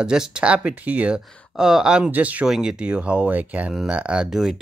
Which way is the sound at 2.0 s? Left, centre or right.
Right.